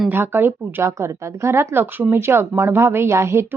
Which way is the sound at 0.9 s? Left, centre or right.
Right.